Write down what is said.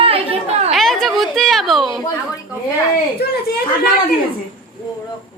এই তো ঘুরতে যাবো। দিয়েছে।